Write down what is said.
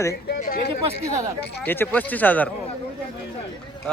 याचे 35,000. याचे 35,000.